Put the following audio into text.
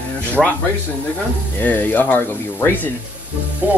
Drop. Racing, nigga. Yeah, your heart gonna be racing.